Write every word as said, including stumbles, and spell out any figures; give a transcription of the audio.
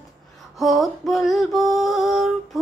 होत बुलबुल।